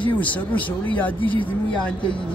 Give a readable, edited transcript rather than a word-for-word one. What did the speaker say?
Û serû solî ya dî jî dimî yan te.